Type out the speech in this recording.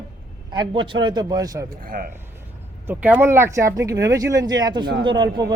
1 বছর হয়তো বয়স হবে। হ্যাঁ। তো কেমন লাগছে? আপনি কি ভেবেছিলেন যে এত সুন্দর অল্প?